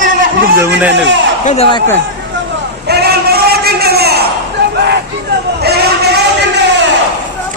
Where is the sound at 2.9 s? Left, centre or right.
Right.